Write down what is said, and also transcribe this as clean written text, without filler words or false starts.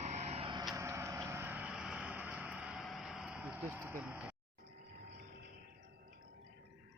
इथेच ठिकाणी.